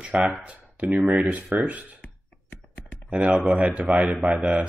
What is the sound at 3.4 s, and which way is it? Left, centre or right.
Speech, right.